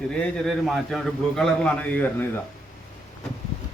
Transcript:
ചെറിയൊരു മാറ്റം, ഒരു ബ്ലൂ കളറിലാണ് ഈ വരുന്നത്. ഇതാ.